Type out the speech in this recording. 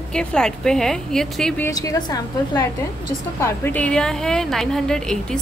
के फ्लैट पे है। ये 3 BHK का सैम्पल फ्लैट है जिसका कारपेट एरिया है 980।